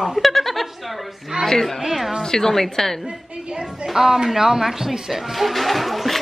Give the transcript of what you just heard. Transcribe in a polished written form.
She's only 10. No, I'm actually 6.